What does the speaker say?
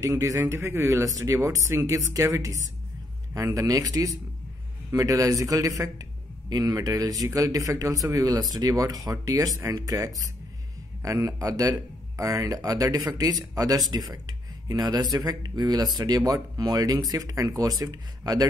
Design defect, we will study about shrinkage cavities. And the next is metallurgical defect. In metallurgical defect also we will study about hot tears and cracks. And other defect is others defect. In others defect we will study about molding shift and core shift. Other